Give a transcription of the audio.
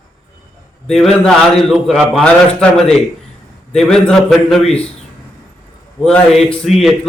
देवेंद्र आणि लोक महाराष्ट्रामध्ये देवेंद्र फडणवीस व एक श्री.